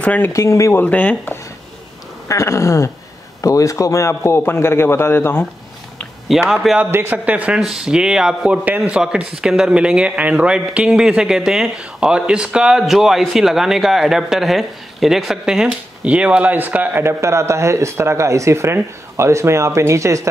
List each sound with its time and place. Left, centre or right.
0.0 s speech: centre
0.3 s a man's voice: left
0.7 s speech: left
2.2 s a man's voice: left
6.5 s a man's voice: centre
6.9 s a man's voice: right; by 8.5 s centre
8.6 s a man's voice: centre
17.2 s speech: right